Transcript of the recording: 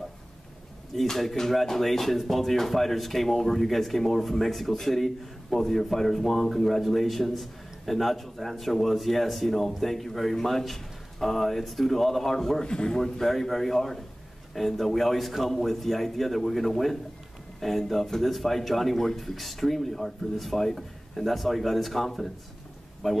He said, "Congratulations, both of your fighters came over. You guys came over from Mexico City. Both of your fighters won. Congratulations." And Nacho's answer was, "Yes, thank you very much. It's due to all the hard work. We worked very, very hard. And we always come with the idea that we're going to win. And for this fight, Johnny worked extremely hard for this fight, and that's how he got his confidence." By